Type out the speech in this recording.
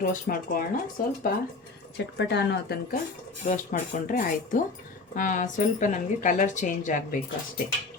Roast ಮಾಡ್ಕೊಳ್ಳೋಣ. ಸ್ವಲ್ಪ ಚಟ್ಪಟ ಅನ್ನೋ ತನಕ ರೋಸ್ಟ್ ಮಾಡಿಕೊಂಡ್ರೆ ಆಯಿತು. ಸ್ವಲ್ಪ ನಮಗೆ ಕಲರ್ ಚೇಂಜ್ ಆಗಬೇಕು ಅಷ್ಟೇ.